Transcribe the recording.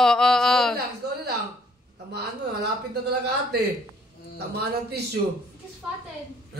Slowly lang, slowly lang. Tamaan mo, malapit na talaga, ate. Tamaan ng tissue. Just farted.